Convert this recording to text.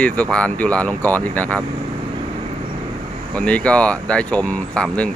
สะพานจุฬาลงกรณ์อีกนะครับ วันนี้ก็ได้ชม